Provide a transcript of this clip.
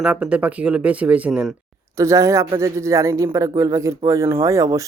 আপনাদের পাখিগুলো বেছে বেছে নেন। তো যাই হোক, আপনাদের যদি রানিং ডিম পাড়া কোয়েল পাখির প্রয়োজন হয় অবশ্যই।